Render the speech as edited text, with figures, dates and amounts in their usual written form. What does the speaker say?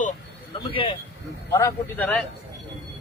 ನಮಗೆ ವರ ಕೊಟ್ಟಿದ್ದಾರೆ.